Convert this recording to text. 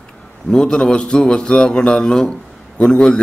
నూతన వస్తు వస్త్రాభరణాలను కొనుగోలు.